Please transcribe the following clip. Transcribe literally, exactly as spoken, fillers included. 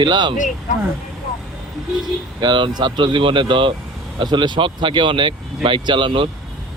ছিলাম, কারণ ছাত্র জীবনে তো আসলে শখ থাকে অনেক বাইক চালানোর।